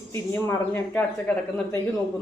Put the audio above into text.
തിരിഞ്ഞും മറിഞ്ഞൊക്കെ അച്ഛൻ കിടക്കുന്നിടത്തേക്ക് നോക്കുന്നു.